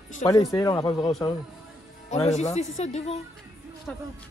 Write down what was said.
Faut aller essayer là, on n'a pas vu au chariot. On va juste laisser ça devant. Je t'attends.